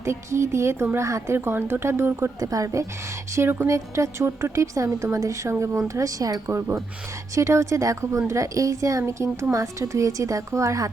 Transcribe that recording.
কি দিয়ে তোমরা হাতের গন্ধটা দূর করতে পারবে সেরকম একটা ছোট্ট টিপস আমি তোমাদের সঙ্গে বন্ধুরা শেয়ার করব। সেটা হচ্ছে দেখো বন্ধুরা, এই যে আমি কিন্তু মাছটা ধুয়েছি দেখো, আর হাত।